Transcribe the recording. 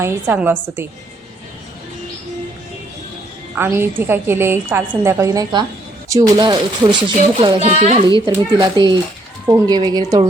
चांगलं असतं ते. आणि इथे काय केले, काल संध्याकाळी नाही का चिऊला थोडीशी अशी भूक लागल्यासारखी झाली, तर मी तिला ते पोंगे वगैरे तळून.